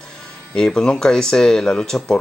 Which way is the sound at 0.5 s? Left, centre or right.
Centre.